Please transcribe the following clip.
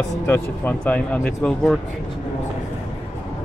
Just touch it one time and it will work.